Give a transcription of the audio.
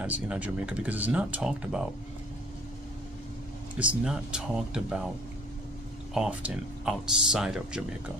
In Jamaica, because it's not talked about. It's not talked about often outside of Jamaica.